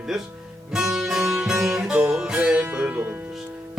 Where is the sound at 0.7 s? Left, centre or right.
Centre.